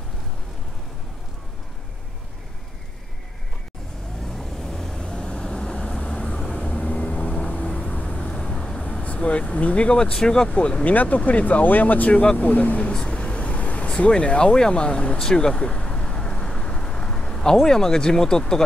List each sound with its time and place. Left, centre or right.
4.3 s vehicle: centre
5.0 s vehicle: left
9.0 s speech: left
10.1 s speech: centre
10.5 s speech: left
10.9 s speech: left
12.9 s speech: left
15.1 s vehicle: centre
17.6 s speech: centre